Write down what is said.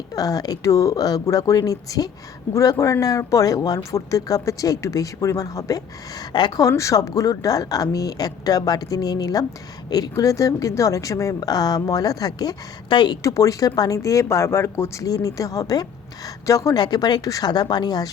একটু গুঁড়া করে নিচ্ছি। গুঁড়া করে নেওয়ার পরে 1/4 কাপের চেয়ে একটু বেশি পরিমাণ হবে। এখন সবগুলোর ডাল আমি একটা বাটিতে নিয়ে নিলাম। এগুলোতে কিন্তু অনেক সময় ময়লা থাকে, তাই একটু পরিষ্কার পানি দিয়ে বারবার কচলিয়ে নিতে হবে। যখন একেবারে একটু সাদা পানি আসবে।